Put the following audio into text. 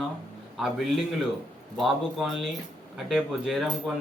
ఆ బిల్డింగ్లు బాబు colony, అటేపు Jayaram colony.